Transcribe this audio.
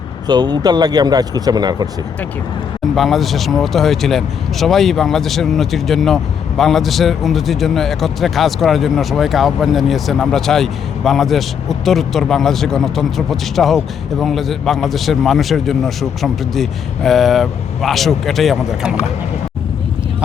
So ওটার লাগি আমরা আজকে সেমিনার করছি। Thank you. বাংলাদেশে সমবেত হয়েছিলেন সবাই বাংলাদেশের উন্নতির জন্য একত্রে কাজ করার জন্য সবাইকে আহ্বান জানিয়েছেন। আমরা চাই বাংলাদেশ উত্তর উত্তর বাংলাদেশের গণতন্ত্র প্রতিষ্ঠা হোক এবং বাংলাদেশের মানুষের জন্য সুখ সমৃদ্ধি আসুক, এটাই আমাদের কামনা।